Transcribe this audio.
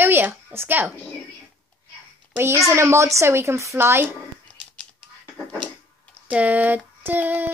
You. Let's go. We're using a mod so we can fly. Da, da.